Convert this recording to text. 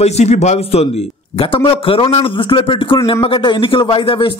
YCP భావిస్తోంది. గతంలో కరోనాను దృష్టిలో పెట్టుకుని నిమ్మగడ్డ ఎన్నికలు వాయిదా వేస్తే